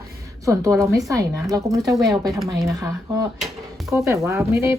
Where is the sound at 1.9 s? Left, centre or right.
Centre.